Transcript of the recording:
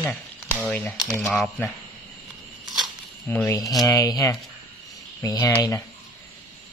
Nè, 10 nè, 11 nè, 12 ha, 12 nè.